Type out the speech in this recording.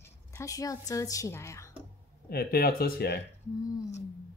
它需要遮起来啊。哎，对，要遮起来。嗯。